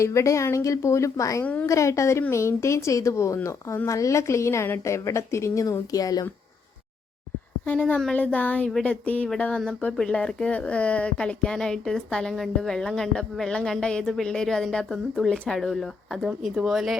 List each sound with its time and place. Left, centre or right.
0.0 s a woman's voice: left
7.6 s speech: left; by 17.0 s centre